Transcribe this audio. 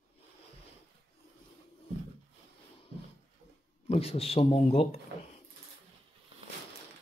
At least there's some hung up.